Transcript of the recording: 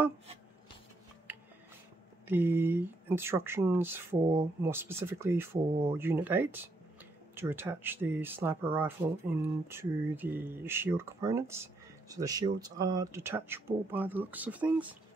The instructions for, more specifically for Unit 8, to attach the sniper rifle into the shield components. So the shields are detachable by the looks of things.